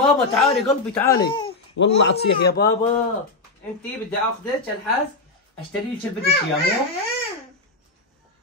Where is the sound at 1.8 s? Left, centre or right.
Left.